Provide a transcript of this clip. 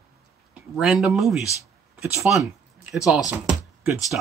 Random movies. It's fun. It's awesome. Good stuff.